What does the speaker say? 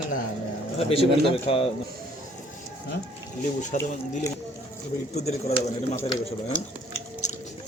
না। বেশি করে যাবে খাওয়া। হ্যাঁ, লেবু সাদা দিলে তবে একটু দেরি করা যাবে না, এটা মাথায় রেখে সবাই। হ্যাঁ।